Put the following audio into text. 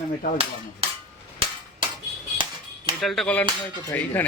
Metal গলানো হয়। মেটালটা গলানো হয় কোথায়? এইখানে।